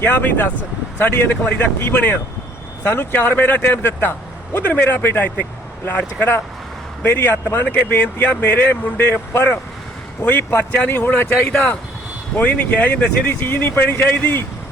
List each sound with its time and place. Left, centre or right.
0.0 s speech: left
10.2 s speech: left
12.4 s speech: left
13.2 s speech: left
14.2 s speech: left